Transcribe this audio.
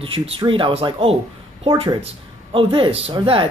To shoot street, I was like, oh, portraits, oh, this or that.